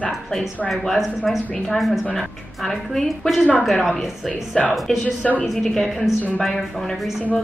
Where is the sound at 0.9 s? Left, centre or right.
Centre.